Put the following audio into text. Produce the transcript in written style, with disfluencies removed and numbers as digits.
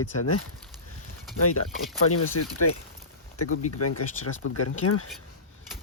Ceny. No i tak, odpalimy sobie tutaj tego Big Bang'a jeszcze raz pod garnkiem.